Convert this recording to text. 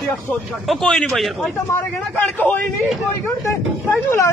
800 دی۔ اوہ کوئی نہیں بائی یار، کوئی۔ اج تاں مارے گئے نا، کنک ہوئی نہیں کوئی گھنٹے تینوں۔